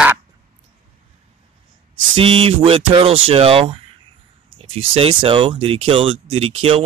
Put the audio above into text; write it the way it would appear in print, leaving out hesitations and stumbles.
Steve with turtle shell. If you say so. Did he kill?